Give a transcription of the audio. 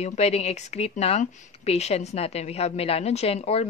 Yung pwedeng excrete ng patients natin. We have melanogen or